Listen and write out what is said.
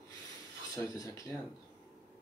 Wie soll ich das erklären?